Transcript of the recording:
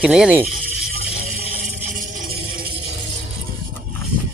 Na yan eh.